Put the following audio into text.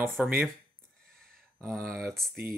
For me. It's the